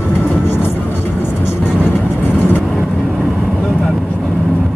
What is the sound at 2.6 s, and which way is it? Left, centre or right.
Vehicle, centre.